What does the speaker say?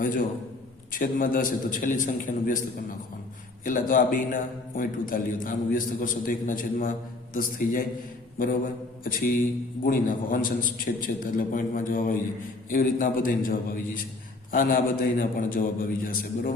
હવે જો છેદમાં 10 છે તો છેલ્લી સંખ્યાનું વ્યસ્ત કરી નાખવાનું. પહેલાં તો આ બેના પોઈન્ટ ઉતારી લ્યો, તો આનું વ્યસ્ત કરશો તો 1ના છેદમાં 10 થઈ જાય, બરોબર? પછી ગુણી નાખો, અંશ અંશ છેદ છેદ, એટલે પોઈન્ટમાં જવાબ આવી જાય. એવી રીતના આ બધાનો જવાબ આવી જશે, આના બધાના પણ જવાબ આવી જશે, બરોબર?